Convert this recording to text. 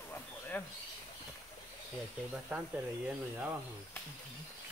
Va a poder. Sí, aquí hay bastante relleno ya abajo.